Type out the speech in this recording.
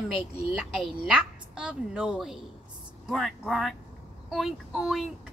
Make a lot of noise. Grunt, grunt. Oink, oink.